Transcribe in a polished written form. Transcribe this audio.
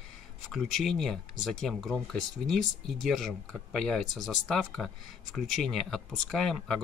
Включение, затем громкость вниз и держим, как появится заставка. Включение отпускаем, а